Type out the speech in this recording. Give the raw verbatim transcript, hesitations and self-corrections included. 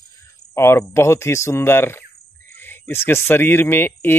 और बहुत ही सुंदर। इसके शरीर में।